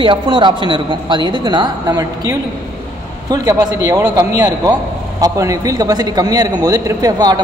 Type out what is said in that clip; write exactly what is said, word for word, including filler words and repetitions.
எஃப்னு ஒரு ஆப்ஷன் இருக்கும். அது எதுக்குன்னா நம்ம fuel fuel capacity எவ்வளோ கம்மியாக இருக்கோ அப்போ ஃபியூல் கெப்பாசிட்டி கம்மியாக இருக்கும்போது trip F auto.